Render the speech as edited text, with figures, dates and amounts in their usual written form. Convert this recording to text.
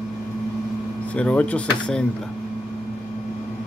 0860.